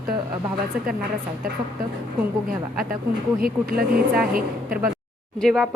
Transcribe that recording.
भावाचं करणार असाल तर फक्त कुंकू घ्यावा. आता कुंकू हे कुठलं घ्यायचं आहे तर बघा, जेव्हा आपण.